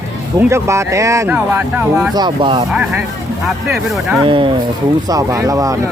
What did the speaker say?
ถุงจักบาทแตง 20 บาท 20 บาท ถุง 20 บาท ขายให้หาบเร่ไปโลดนะ เออ ถุง 20 บาทละว่านี่